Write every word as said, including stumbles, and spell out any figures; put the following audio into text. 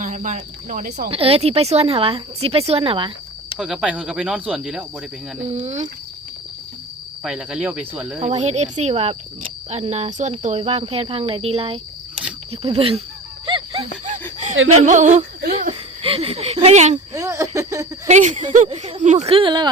มานอนได้สอง เออที่ไปสวนหะวะสิไปสวนหะวะ ข้อยก็ไปข้อยก็ไปนอนสวนอยู่แล้วบ่ได้ไปเฮือน อืม ไปแล้วก็เลี้ยวไปสวนเลย เพราะว่าเฮ็ด เอฟ ซี ว่าอันน่ะส่วนตัววางแผนพังได้ดีหลายอยากไปเบิ่งแม่นบ่อูก็ยังบ่คือแล้ว.